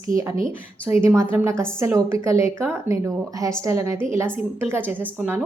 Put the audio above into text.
అని. సో ఇది మాత్రం నాకు అస్సలు ఓపిక లేక నేను హెయిర్ స్టైల్ అనేది ఇలా సింపుల్గా చేసేసుకున్నాను.